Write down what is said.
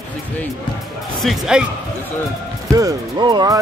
6'8". 6'8"? Yes, sir. Good Lord. All right.